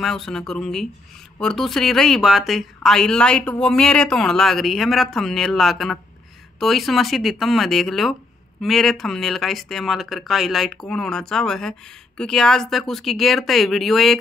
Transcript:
मैं उसने करूँगी। और दूसरी रही बात हाईलाइट, वो मेरे तो होण लाग रही है मेरा थंबनेल ला के ना, तो इसमें सीधी तम देख लो, मेरे थंबनेल का इस्तेमाल करके हाईलाइट कौन होना चाहवे है, क्योंकि आज तक उसकी गेर तै वीडियो एक।